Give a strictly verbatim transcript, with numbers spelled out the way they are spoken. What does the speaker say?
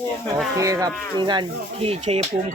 โอเคครับมีงานที่ชัยภูมิ